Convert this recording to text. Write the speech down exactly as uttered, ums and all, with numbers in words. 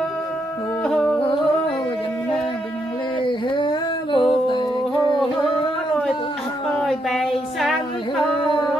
Ôi bay sang.